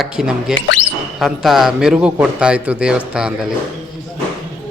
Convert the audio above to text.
ಹಾಕಿ ನಮಗೆ ಅಂತ ಮೆರುಗು ಕೊಡ್ತಾಯಿತ್ತು ದೇವಸ್ಥಾನದಲ್ಲಿ.